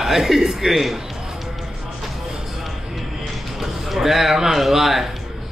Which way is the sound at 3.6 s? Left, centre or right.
Centre.